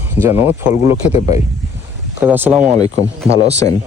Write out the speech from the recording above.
যেন ফলগুলো খেতে পায়। কাকা আসসালামু আলাইকুম, ভালো আছেন?